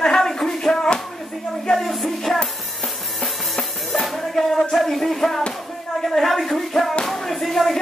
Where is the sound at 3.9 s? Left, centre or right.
Centre.